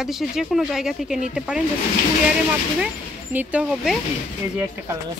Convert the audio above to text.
বাংলাদেশের যে কোনো জায়গা থেকে নিতে পারেন, জাস্ট কুরিয়ারের মাধ্যমে নিতে হবে। এই যে একটা কালার।